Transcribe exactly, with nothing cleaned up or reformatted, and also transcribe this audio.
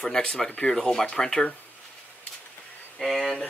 For next to my computer to hold my printer. And